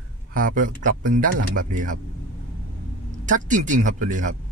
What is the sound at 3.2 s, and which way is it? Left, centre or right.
Speech, right.